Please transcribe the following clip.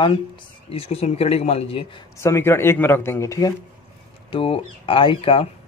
इसको समीकरण 1 मान लीजिए, समीकरण 1 में रख देंगे, ठीक है। तो आई का।